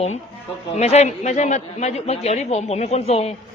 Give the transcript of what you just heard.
ไม่ใช่มาเกี่ยวที่ผม ผมเป็นคนส่ง